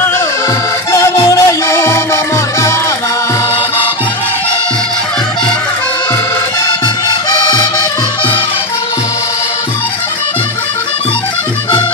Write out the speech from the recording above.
Namorei uma morgada.